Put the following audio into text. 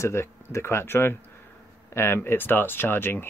To the Quattro, it starts charging.